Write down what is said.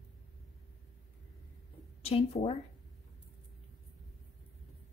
Chain 4.